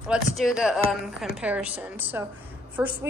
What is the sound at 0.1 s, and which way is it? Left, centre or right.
A woman's voice, centre.